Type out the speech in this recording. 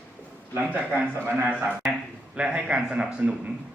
หลังจากการสัมมนาสามและให้การสนับสนุน